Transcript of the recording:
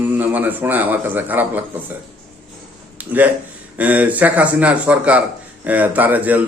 মানে শোনায় আমার কাছে খারাপ লাগতেছে যে শেখ হাসিনার সরকার তারে জেল।